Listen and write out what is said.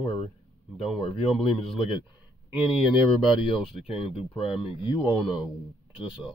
Worry. Don't worry. If you don't believe me, just look at any and everybody else that came through Prime Inc. You own just a